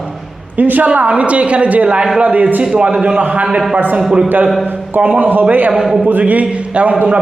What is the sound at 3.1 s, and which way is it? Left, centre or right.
Speech, right.